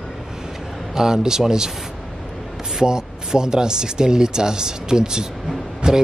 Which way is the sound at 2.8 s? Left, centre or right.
Right.